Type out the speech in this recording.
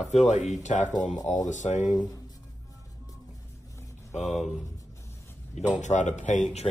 I feel like you tackle them all the same. You don't try to paint.